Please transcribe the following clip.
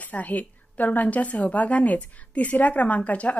आहे. तरुणांच्या सहभागानेच तिसऱ्या क्रमांकाच्या.